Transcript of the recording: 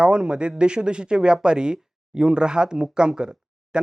गावांमध्ये देशोदेशीचे व्यापारी येऊन राहत, मुक्काम करत.